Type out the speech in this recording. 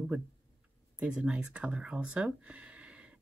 Is a nice color also.